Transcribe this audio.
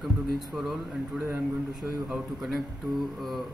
Welcome to GeeksforAll, and today I am going to show you how to connect to